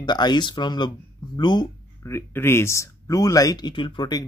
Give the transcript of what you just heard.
The eyes from the blue rays, blue light. It will protect.